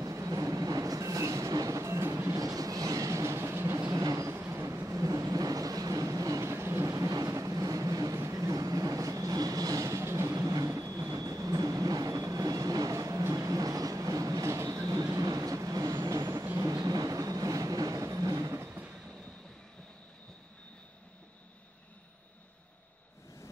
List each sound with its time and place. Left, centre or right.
0.0 s train: right
3.8 s train: right
4.4 s vehicle: right
8.2 s train: right